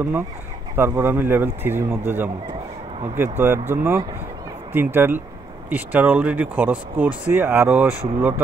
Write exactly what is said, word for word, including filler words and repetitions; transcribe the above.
জন্য তারপর আমি লেভেল থ্রির মধ্যে যাব। ওকে, তো এর জন্য তিনটা স্টার অলরেডি খরচ করছি, আরও ষোলোটা।